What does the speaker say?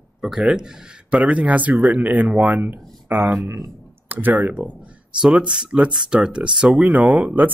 Okay, but everything has to be written in one variable. So let's start this. So we know, let's